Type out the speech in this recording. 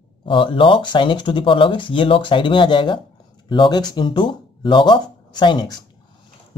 Log sin x to the power log x, ये log side में आ जाएगा, log x into log of sin x।